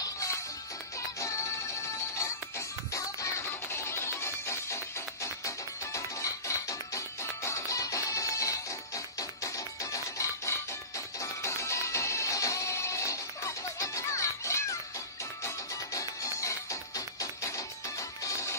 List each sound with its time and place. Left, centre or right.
0.0 s music: left
1.8 s music: left